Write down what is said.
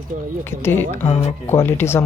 किती क्वालिटीचा.